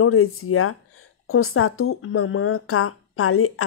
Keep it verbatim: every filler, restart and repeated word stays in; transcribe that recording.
Blondedy a, konsa tou manman an ka pale.